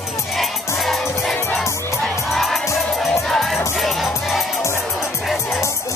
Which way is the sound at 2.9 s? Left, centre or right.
Centre.